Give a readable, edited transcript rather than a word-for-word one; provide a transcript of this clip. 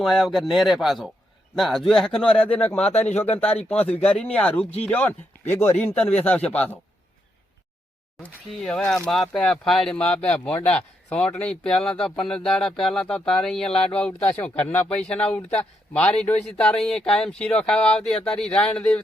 આયા વગર નેરે પાછો ના હજુ હકનો રહેજે ને માતાની સોગન તારી 5 વીઘારી ની આ રૂપજી રહ્યો ને ભેગો રીન તન વેસાવશે પાછો. રૂપસી હવે આ માપે ફાડ માપે ભોંડા સોંટણી પહેલા તો 15 દાડા પહેલા તો તારે અહીંયા લાડવા ઉડતા, શું ઘરના પૈસા ના ઉડતા? મારી ડોશી તારે અહીંયા કાયમ શીરો ખાવા આવતી, તારી રાયણ દેવ.